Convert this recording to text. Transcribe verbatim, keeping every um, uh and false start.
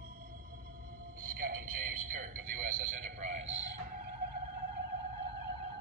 This is Captain James Kirk of the U S S Enterprise.